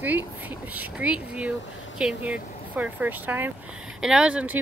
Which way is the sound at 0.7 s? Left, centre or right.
Centre.